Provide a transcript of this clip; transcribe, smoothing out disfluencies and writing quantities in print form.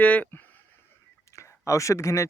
औषध घेण्याचे.